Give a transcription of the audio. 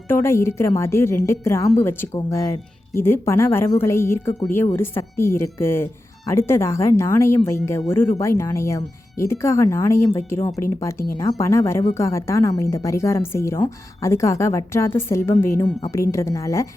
பொட்டோட இருக்கிற மாதிரி 2 கிராம்பு வச்சுக்கோங்க. இது பண வரவுகளை ஈர்க்கக்கூடிய ஒரு சக்தி இருக்குது. அடுத்ததாக நாணயம் வைங்க. 1 ரூபாய் நாணயம். எதுக்காக நாணயம் வைக்கிறோம் அப்படின்னு பார்த்தீங்கன்னா, பண வரவுக்காகத்தான் நாம் இந்த பரிகாரம் செய்கிறோம். அதுக்காக வற்றாத செல்வம் வேணும் அப்படின்றதுனால.